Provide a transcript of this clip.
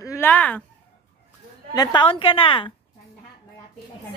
La, ilang taon ka na? Malapit na.